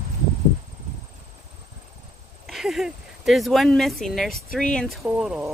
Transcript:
There's one missing. There's three in total.